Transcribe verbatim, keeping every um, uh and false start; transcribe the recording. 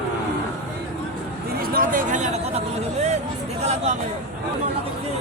জিনিস না দেখে খালি একটা কথা বলে হবে, দেখা লাগবে।